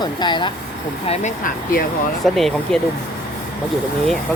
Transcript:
สนใจละ ผมใช้แม่ง3เกียร์พอแล้ว เสน่ห์ของเกียร์ดุม มันอยู่ตรงนี้ก็